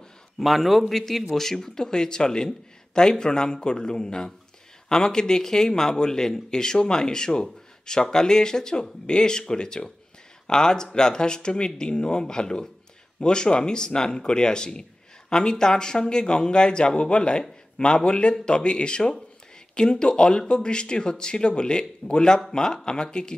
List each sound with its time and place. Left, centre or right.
0.4 s a man's voice: centre; by 23.3 s left